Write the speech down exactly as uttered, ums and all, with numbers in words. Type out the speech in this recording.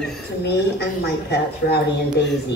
To me and my pets, Rowdy and Daisy.